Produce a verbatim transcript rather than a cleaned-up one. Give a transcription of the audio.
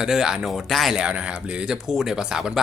เดอร์อาร์โนได้แล้วนะครับ หรือจะพูดในภาษาบ้